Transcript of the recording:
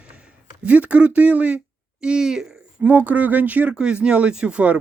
Відкрутили і мокрою ганчіркою зняли цю фарбу.